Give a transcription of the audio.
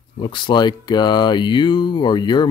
Looks like you or your